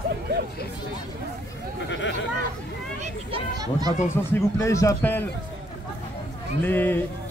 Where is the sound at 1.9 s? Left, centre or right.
Left.